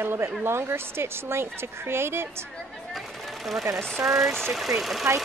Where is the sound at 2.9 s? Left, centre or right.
Centre.